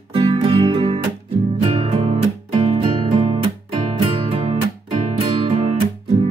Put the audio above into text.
(no speech)